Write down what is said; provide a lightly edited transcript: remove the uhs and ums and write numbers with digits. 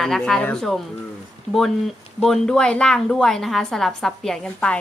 นะคะท่านผู้ชม บนบนด้วยล่างด้วยนะคะ สลับสับเปลี่ยนกันไป